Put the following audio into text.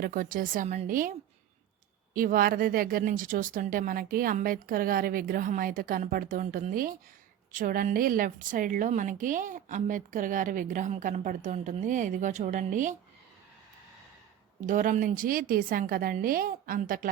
దగ్గరకు వచ్చేసామండి. ఈ వారధి దగ్గర నుంచి చూస్తుంటే మనకి అంబేద్కర్ గారి విగ్రహం అయితే కనపడుతూ ఉంటుంది. చూడండి, లెఫ్ట్ సైడ్లో మనకి అంబేద్కర్ గారి విగ్రహం కనపడుతూ ఉంటుంది. ఇదిగో చూడండి, దూరం నుంచి తీసాం కదండి, అంత.